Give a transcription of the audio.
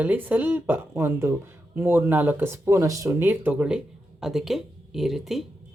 ಅಲ್ಲಿ ಸ್ವಲ್ಪ ಒಂದು 3-4 ಸ್ಪೂನಷ್ಟು ನೀರು ತೊಗೊಳ್ಳಿ. ಅದಕ್ಕೆ ಈ ರೀತಿ.